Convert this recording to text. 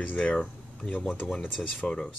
There, you'll want the one that says Photos.